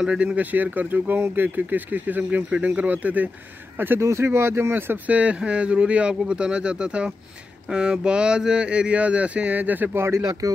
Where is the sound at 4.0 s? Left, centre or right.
Right.